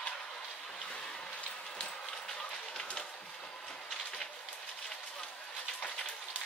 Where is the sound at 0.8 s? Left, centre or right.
Left.